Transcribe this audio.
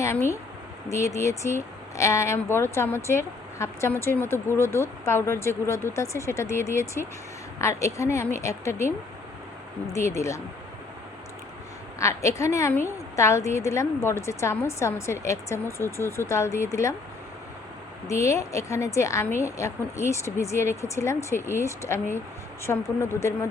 আমি দিয়ে দিয়েছি বড় চামচের হাফ চামচের মতো গুঁড়ো দুধ, পাউডার যে গুঁড়ো দুধ আছে সেটা দিয়ে দিয়েছি। আর এখানে আমি একটা ডিম দিয়ে দিলাম। আর এখানে আমি তাল দিয়ে দিলাম, বড় যে চামচ, চামচের এক চামচ উঁচু উঁচু তাল দিয়ে দিলাম। দিয়ে এখানে যে আমি এখন ইস্ট ভিজিয়ে রেখেছিলাম সেই ইস্ট আমি সম্পূর্ণ দুধের মধ্যে।